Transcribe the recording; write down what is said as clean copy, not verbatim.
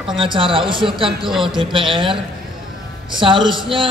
Pengacara usulkan ke DPR, seharusnya.